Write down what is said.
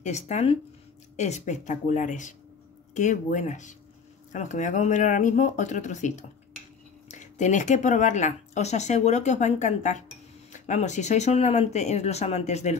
Están espectaculares. ¡Qué buenas! Vamos, que me voy a comer ahora mismo otro trocito. Tenéis que probarla, os aseguro que os va a encantar. Vamos, si sois los amantes del